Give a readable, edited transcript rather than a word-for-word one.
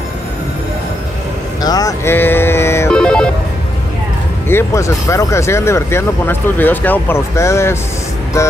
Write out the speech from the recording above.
Y pues espero que se sigan divirtiendo con estos videos que hago para ustedes.